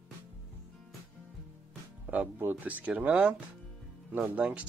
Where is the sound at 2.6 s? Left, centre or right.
Right.